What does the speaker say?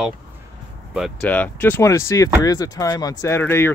But just wanted to see if there is a time on Saturday or